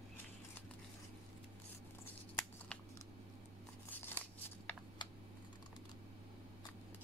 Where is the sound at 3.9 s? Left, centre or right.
Centre.